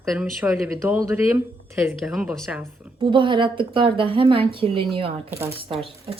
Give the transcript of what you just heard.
Şöyle bir doldurayım. Tezgahım boşalsın. Bu baharatlıklar da hemen kirleniyor arkadaşlar.